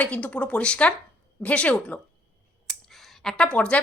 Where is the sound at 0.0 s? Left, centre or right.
Left.